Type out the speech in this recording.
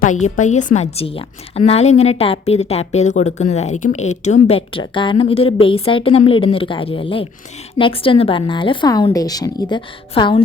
പയ്യെ പയ്യെ സ്മഡ്ജ് ചെയ്യാം. എന്നാലും ഇങ്ങനെ ടാപ്പ് ചെയ്ത് ടാപ്പ് ചെയ്ത് കൊടുക്കുന്നതായിരിക്കും ഏറ്റവും ബെറ്റർ. കാരണം ഇതൊരു ബേസായിട്ട് നമ്മൾ ഇടുന്നൊരു കാര്യമല്ലേ. നെക്സ്റ്റ് എന്ന് പറഞ്ഞാൽ ഫൗണ്ടേഷൻ. ഇത്.